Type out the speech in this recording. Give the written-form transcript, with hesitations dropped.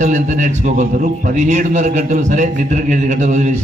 ఎంత నేర్చుకోగలుగుతారు? 17.5 గంటలు సరే, నిద్రకు 8 గంటలు వదిలేసి.